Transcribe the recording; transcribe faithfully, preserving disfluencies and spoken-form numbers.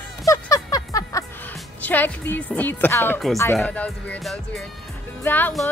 Check these seats out. I Was that? know, that was weird. That was weird. That looks.